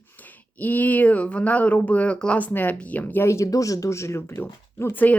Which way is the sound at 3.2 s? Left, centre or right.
Left.